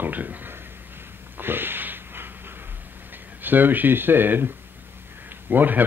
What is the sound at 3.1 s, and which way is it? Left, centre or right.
Speech, right.